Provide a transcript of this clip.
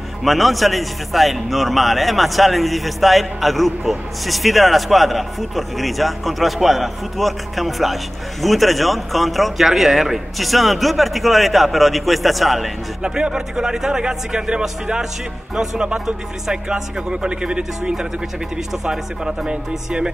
Ma non challenge di freestyle normale, ma challenge di freestyle a gruppo. Si sfiderà la squadra Footwork Grigia contro la squadra Footwork Camouflage. Gunther e John contro Chiarvi e Henry. Ci sono due particolarità però di questa challenge. La prima particolarità, ragazzi, è che andremo a sfidarci non su una battle di freestyle classica come quelle che vedete su internet o che ci avete visto fare separatamente insieme.